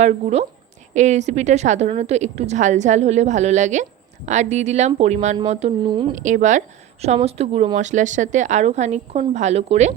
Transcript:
গুঁড়ো। এই রেসিপিটা সাধারণত একটু ঝাল ঝাল হলে ভালো লাগে। আর দিয়ে দিলাম পরিমাণ মতো নুন। এবার সমস্ত গুঁড়ো মশলার সাথে আরও খানিকক্ষণ ভালো করে।